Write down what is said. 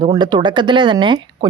അതുകൊണ്ട് തുടക്കത്തിലെ തന്നെ.